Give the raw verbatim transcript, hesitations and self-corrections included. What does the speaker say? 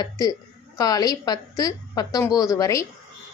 பத்து காலை பத்து பத்தொம்போது வரை.